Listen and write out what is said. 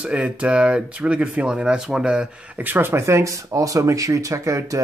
It's a really good feeling, and I just wanted to express my thanks. Also, make sure you check out